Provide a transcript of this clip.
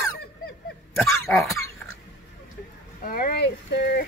All right, sir.